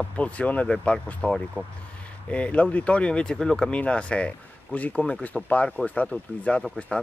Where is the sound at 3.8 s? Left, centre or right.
Left.